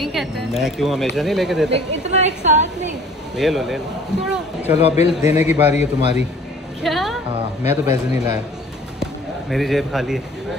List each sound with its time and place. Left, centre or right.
0.0 s speech: centre
2.0 s a woman's voice: right
3.3 s speech: centre
4.7 s a man's voice: left
6.8 s music: centre
7.6 s a man's voice: centre
9.0 s speech: centre